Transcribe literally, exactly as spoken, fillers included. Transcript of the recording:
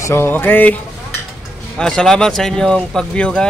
So, okay. Ah, salamat sa inyong pag-view, guys.